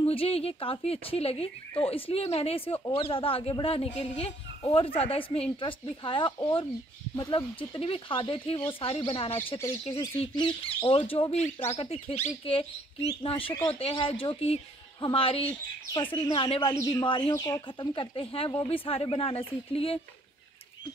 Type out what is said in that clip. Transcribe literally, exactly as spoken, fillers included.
मुझे ये काफ़ी अच्छी लगी, तो इसलिए मैंने इसे और ज़्यादा आगे बढ़ाने के लिए और ज़्यादा इसमें इंटरेस्ट दिखाया और मतलब जितनी भी खादें थी वो सारी बनाना अच्छे तरीके से सीख ली। और जो भी प्राकृतिक खेती के कीटनाशक होते हैं जो कि हमारी फसल में आने वाली बीमारियों को ख़त्म करते हैं, वो भी सारे बनाना सीख लिए।